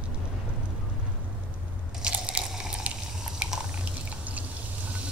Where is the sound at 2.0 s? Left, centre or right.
Centre.